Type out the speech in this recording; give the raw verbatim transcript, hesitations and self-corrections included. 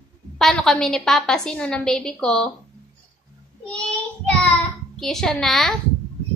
Paano kami ni Papa? Sino ng baby ko? Kisha. Kisha na?